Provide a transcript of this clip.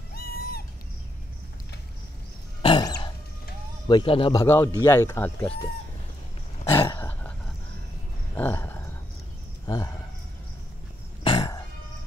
वैसा ना भगाओ, दिया एक हाथ कस के।